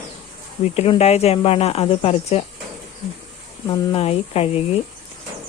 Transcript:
വീട്ടിലുണ്ടായ ചേമ്പാണ്. അത് പറിച്ച് നന്നായി കഴുകി.